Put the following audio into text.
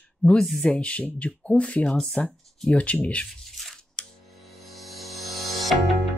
nos enchem de confiança e otimismo.